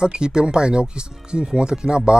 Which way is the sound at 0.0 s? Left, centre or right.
Centre.